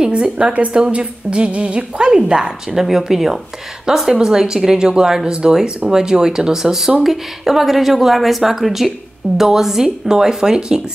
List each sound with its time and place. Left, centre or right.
0.1 s a woman's voice: right; by 10.8 s centre